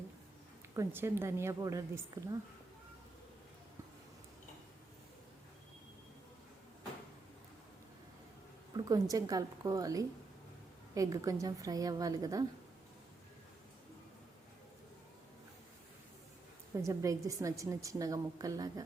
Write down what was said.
కొంచెం ధనియా పౌడర్ తీసుకున్నా. ఇప్పుడు కొంచెం కలుపుకోవాలి. ఎగ్ కొంచెం ఫ్రై అవ్వాలి కదా. కొంచెం బ్రేక్ చేసిన చిన్న చిన్నగా ముక్కల్లాగా.